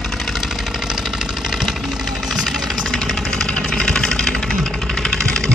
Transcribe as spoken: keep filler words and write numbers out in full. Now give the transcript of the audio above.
Такие малые скорости и такое качество самолета.